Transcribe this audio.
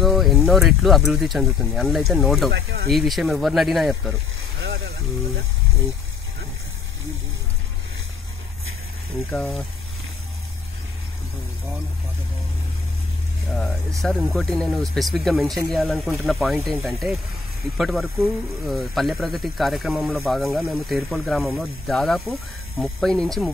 ఎన్నో రెట్లు అభివృద్ధి చెందుతుంది, అందులో అయితే నో డౌట్. ఈ విషయం ఎవరిని అడిగినా చెప్తారు. ఇంకా సార్ ఇంకోటి నేను స్పెసిఫిక్గా మెన్షన్ చేయాలనుకుంటున్న పాయింట్ ఏంటంటే, ఇప్పటి వరకు పల్లె ప్రగతి కార్యక్రమంలో భాగంగా మేము తేర్పోల్ గ్రామంలో దాదాపు 30 నుంచి